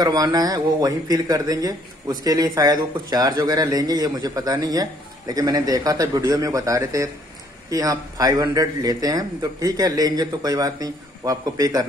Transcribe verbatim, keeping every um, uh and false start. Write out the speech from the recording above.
करवाना है वो वही फिल कर देंगे। उसके लिए शायद वो कुछ चार्ज वगैरह लेंगे, ये मुझे पता नहीं है, लेकिन मैंने देखा था वीडियो में बता रहे थे कि हाँ फाइव हंड्रेड लेते हैं, तो ठीक है लेंगे तो कोई बात नहीं, वो आपको पे करना।